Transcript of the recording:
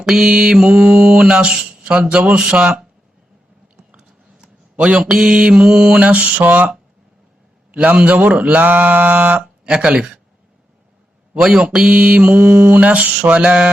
ইউকিমুনা সদ জবর সা, ওয়ুকিমুনা স, লাম জবর লা, একালিফ, ওয়ুকিমুনা সলা।